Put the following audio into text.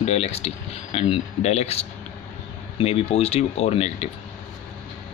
Del xt, and del x may be positive or negative.